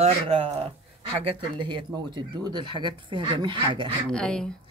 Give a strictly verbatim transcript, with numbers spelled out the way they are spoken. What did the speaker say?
آه، حاجات اللي هي تموت الدود، الحاجات فيها جميع حاجة من جوه. أيوه.